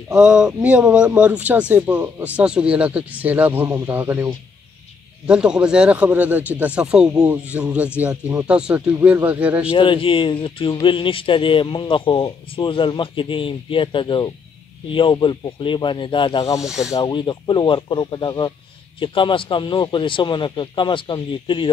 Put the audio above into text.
میا معروف شاه صاحب، ستاسو د علاقه کې سیلاب هم راغلی و. دلته خو به ظاهره خبره ده چې د صفا اوبو ضرورت زیات وي، نو تاسو ټیوب ویل وغیره شته؟ یاره جی، ټیوب ویل نشته دی. مونږ خو څو ځل مخکې د MPA ته د یو بل په خولې باندې دا دغه مو کړ، د هغوی د خپلو ورکرو په دغه چې کم از کم نور خو دې څه مو نه کړ، کم از کم دې کلي.